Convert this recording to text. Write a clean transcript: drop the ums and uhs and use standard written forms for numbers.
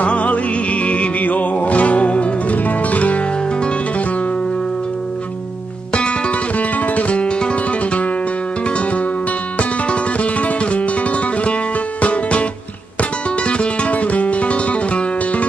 Alivio.